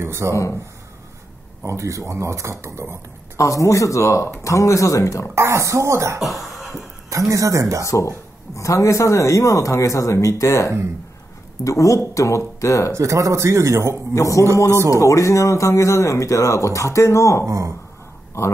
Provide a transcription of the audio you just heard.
をさ、あの時あんな熱かったんだなと思って。あ、もう一つは丹下左膳見たの。あ、そうだ、丹下左膳だ。そう、丹下左膳、今の丹下左膳見て、で、おって思って。それたまたま次の日に本物っていうかオリジナルの丹下左膳を見たら、こう縦の、